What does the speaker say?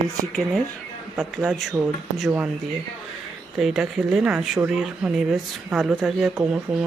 চিকেনের পাতলা ঝোল জোয়ান দিয়ে। তো এটা খেলে না শরীর মানে বেশ ভালো থাকে, আর কোমর ফোমর।